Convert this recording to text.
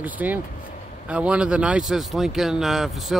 Augustine. One of the nicest Lincoln facilities.